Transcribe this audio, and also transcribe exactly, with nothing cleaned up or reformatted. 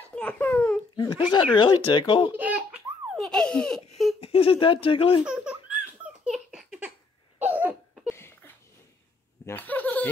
Does that really tickle? Is it that tickling? No.